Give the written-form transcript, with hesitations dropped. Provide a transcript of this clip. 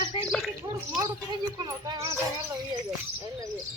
થઈ ગયું કે થોડુંક મોડું થઈ ગયું, પણ કાંઈ વાંધો નહીં, હાલો, વીએ જાય. હેલો.